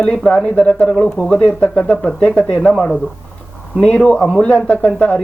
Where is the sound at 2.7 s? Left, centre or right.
Centre.